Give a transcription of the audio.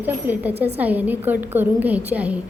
एका प्लेटाच्या साहाय्याने कट करून घ्यायचे आहे.